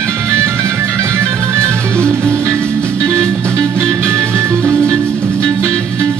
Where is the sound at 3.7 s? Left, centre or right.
Right.